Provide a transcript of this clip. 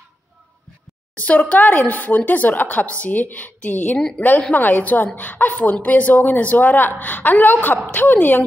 Sawrkarin funte zawrh a khap si, tiin Lalhmangaih chuan a funpui zawngin a zuar a, an lo khap tho a ni ang.